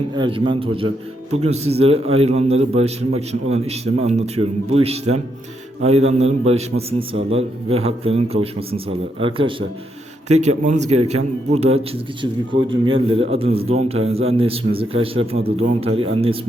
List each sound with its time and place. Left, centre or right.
0.2 s a man's voice: right